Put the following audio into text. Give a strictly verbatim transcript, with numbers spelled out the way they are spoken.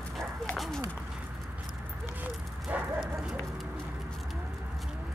Yeah. Oh.